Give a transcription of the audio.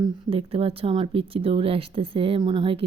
দেখতে পাচ্ছ আমার পিচ্চি দৌড়ে আসতেছে, মনে হয়।